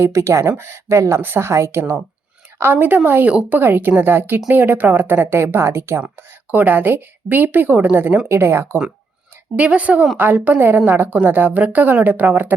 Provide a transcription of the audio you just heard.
ലയിപ്പിക്കാനും വെള്ളം സഹായിക്കുന്നു. അമിതമായി ഉപ്പ് കഴിക്കുന്നത് കിഡ്നിയുടെ പ്രവർത്തനത്തെ ബാധിക്കാം. കൂടാതെ BP കൂടുന്നതിനും ഇടയാക്കും. ദിവസവും അല്പനേരം നടക്കുന്നത് വൃക്കകളുടെ പ്രവർത്തനം.